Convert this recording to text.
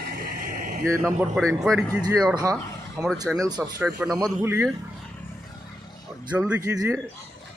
ये नंबर पर इंक्वायरी कीजिए। और हाँ, हमारे चैनल सब्सक्राइब करना मत भूलिए और जल्दी कीजिए।